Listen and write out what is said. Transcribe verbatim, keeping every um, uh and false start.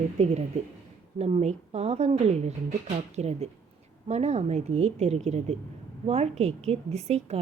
உயர்த்துகிறது. நம்மை பாவங்களிலிருந்து காக்கிறது. மன அமைதியை தருகிறது. வாழ்க்கைக்கு திசை.